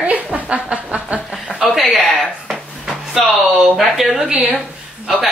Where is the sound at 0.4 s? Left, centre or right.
Right.